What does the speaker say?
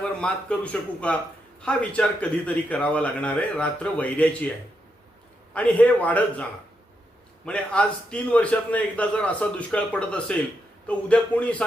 मात करू शकू का, हा विचार कधीतरी करावा लागणार आहे. रात्र वैऱ्याची आहे आणि हे वाढत जाणार. म्हणजे आज 3 वर्षातनं एकदा जर असा दुष्काळ पडत असेल तर उद्या कोणी.